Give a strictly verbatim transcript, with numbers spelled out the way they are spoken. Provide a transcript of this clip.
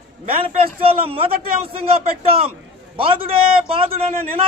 మేనిఫెస్టోలో మొదటి అంశంగా పెట్టాం. బాదుడే బాదుడనే నినాదం.